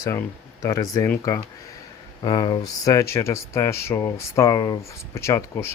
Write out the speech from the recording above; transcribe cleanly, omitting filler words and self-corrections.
Та резинка. Все через те, що вставив спочатку.